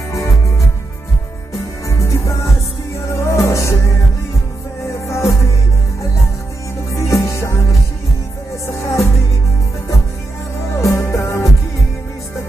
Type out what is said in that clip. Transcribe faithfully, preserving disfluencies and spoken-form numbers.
טיפסתי על ראש ההרים ועברתי, הלכתי בכביש הראשי וזחלתי, בתוך יערות עמוקים.